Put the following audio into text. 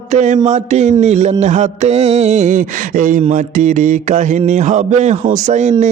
মাটি নিলেন হাতে, এই মাটিরই কাহিনী হবে হোসাইন।